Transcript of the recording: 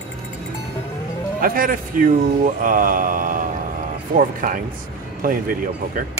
I've had a few four of a kinds playing video poker.